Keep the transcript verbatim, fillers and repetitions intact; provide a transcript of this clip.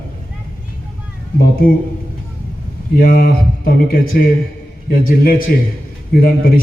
बापू या तालुक्याचे, या जिल्ह्याचे विधान परिषद.